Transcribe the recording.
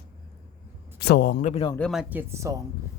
2เด้อพี่น้องเด้อมา72